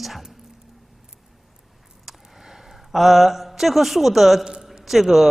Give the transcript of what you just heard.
禅。这棵树的这个。